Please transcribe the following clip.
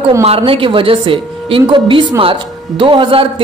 को मारने की वजह से इनको 20 मार्च 2013।